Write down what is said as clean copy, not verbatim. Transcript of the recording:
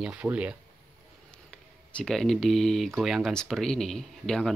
Full ya. Jika ini digoyangkan seperti ini, dia akan